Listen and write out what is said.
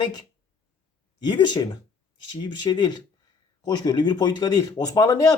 İyi bir şey mi? Hiç iyi bir şey değil. Hoşgörülü bir politika değil. Osmanlı ne